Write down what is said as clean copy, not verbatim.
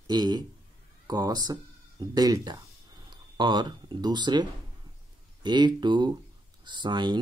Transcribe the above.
A cos delta और दूसरे A2 sine.